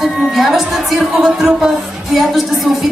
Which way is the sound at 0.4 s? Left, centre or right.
Centre.